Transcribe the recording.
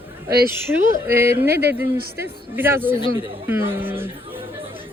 Şu ne dedin işte? Biraz uzun.